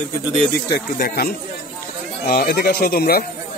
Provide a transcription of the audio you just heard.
যদি এদিকটা একটু দেখান, এদিকে আসো তোমরা।